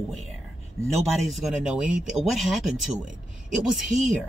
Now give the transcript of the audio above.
Nobody's going to know anything. What happened to it? It was here.